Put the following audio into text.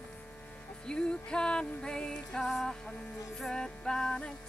If you can bake 100 bannocks.